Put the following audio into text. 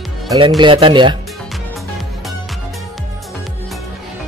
Kalian kelihatan ya.